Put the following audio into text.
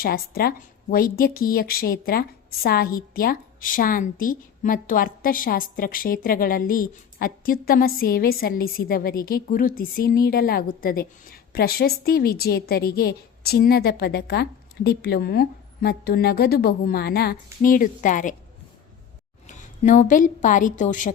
ಶಾಸ್ತ್ರ, ವೈದ್ಯಕೀಯ ಕ್ಷೇತ್ರ, ಸಾಹಿತ್ಯ, ಶಾಂತಿ ಮತ್ತು ಅರ್ಥಶಾಸ್ತ್ರ ಕ್ಷೇತ್ರಗಳಲ್ಲಿ ಅತ್ಯುತ್ತಮ ಸೇವೆ ಸಲ್ಲಿಸಿದವರಿಗೆ ಗುರುತಿಸಿ ನೀಡಲಾಗುತ್ತದೆ. ಪ್ರಶಸ್ತಿ ವಿಜೇತರಿಗೆ ಚಿನ್ನದ ಪದಕ, ಡಿಪ್ಲೊಮೊ ಮತ್ತು ನಗದು ಬಹುಮಾನ ನೀಡುತ್ತಾರೆ. ನೊಬೆಲ್ ಪಾರಿತೋಷಕ.